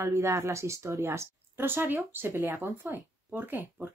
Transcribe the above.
Olvidar las historias. Rosario se pelea con Zoe. ¿Por qué? Porque